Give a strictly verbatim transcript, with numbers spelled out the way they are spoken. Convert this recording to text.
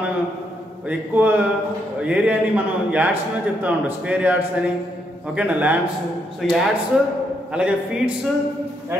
ఎక్కువ ఏరియాని మనం యార్డ్స్లో చెప్తా ఉంటాం, స్క్వేర్ యార్డ్స్ అని, ఓకేనా, lands. So yards అలాగే ఫీట్స్.